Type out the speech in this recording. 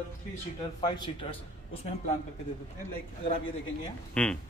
3 seater, 5 seaters, उसमें हम plan करके दे देते हैं। लाइक अगर आप ये देखेंगे।